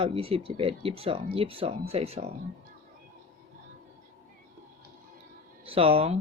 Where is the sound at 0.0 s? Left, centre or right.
Right.